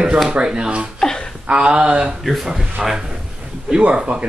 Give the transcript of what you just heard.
Drunk right now. You're fucking high. You are fucking.